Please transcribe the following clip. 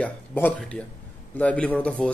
बहुत घटिया, मतलब I believe one of the worst.